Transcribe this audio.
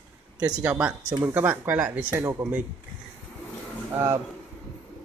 Ok, xin chào bạn, chào mừng các bạn quay lại với channel của mình.